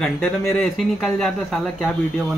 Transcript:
घंटे तो मेरे ऐसे ही निकल जाते, साला क्या वीडियो बना।